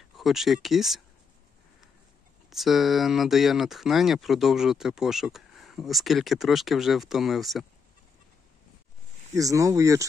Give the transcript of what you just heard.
Хоч якісь. Це надає натхнення продовжувати пошук, оскільки трошки вже втомився. І знову є.